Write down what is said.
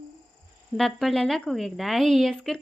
दात पडल्याला दाखव एकदा. आई यस कर.